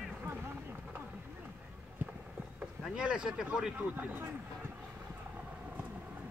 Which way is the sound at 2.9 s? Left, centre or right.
Centre.